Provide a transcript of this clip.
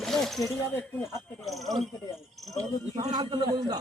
কেটে যাবে এক্ষুনি, হাত কেটে যাবে, আঙুল কেটে যাবে।